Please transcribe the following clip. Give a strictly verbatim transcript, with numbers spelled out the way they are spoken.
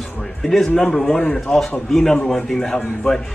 For you. It is number one, and it's also the number one thing that helped me. But